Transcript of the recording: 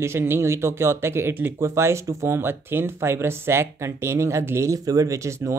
नहीं हुई तो क्या होता है कि it liquefies to form a thin fibrous sac containing a glairy fluid which is known